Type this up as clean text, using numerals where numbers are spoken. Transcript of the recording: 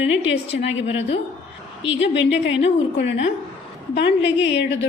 Taste ಚೆನ್ನಾಗಿ ಬರೋದು. ಈಗ ಬೆಂಡೆಕಾಯಿನ ಹುರ್ಕೊಳ್ಳೋಣ. ಬಾಣಲೆಗೆ 2.